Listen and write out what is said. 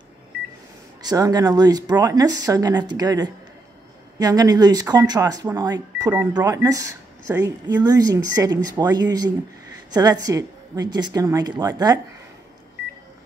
So I'm going to lose brightness, so I'm going to have to go to, yeah, I'm going to lose contrast when I put on brightness. So you're losing settings by using them. So that's it. We're just going to make it like that.